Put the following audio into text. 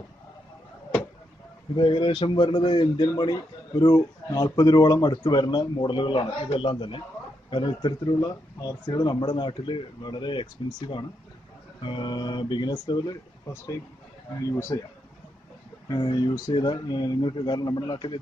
ഇത് ഏകദേശം വരുന്നത് ഇന്ത്യൻ മണി ഒരു 40 രൂപയോളം അടുത്ത് വരുന്ന മോഡലുകളാണ് ഇതെല്ലാം തന്നെ. കാരണം ഇത്തരത്തിലുള്ള ആർസികൾ നമ്മുടെ നാട്ടിൽ വളരെ എക്സ്പെൻസീവാണ്. Beginners level first time use ചെയ്യാം. യൂസ് ചെയ്താൽ നിങ്ങൾക്ക്, കാരണം നമ്മുടെ നാട്ടിൽ.